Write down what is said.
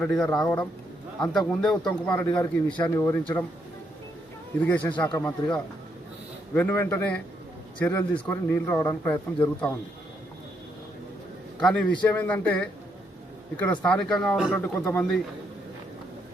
రెడ్డి గారు రావడం, అంతకుముందే ఉత్తమ్ కుమార్ రెడ్డి గారికి ఈ విషయాన్ని వివరించడం, ఇరిగేషన్ శాఖ మంత్రిగా వెంటనే చర్యలు తీసుకొని నీళ్లు రావడానికి ప్రయత్నం జరుగుతూ ఉంది. కానీ విషయం ఏంటంటే ఇక్కడ స్థానికంగా ఉన్నటువంటి కొంతమంది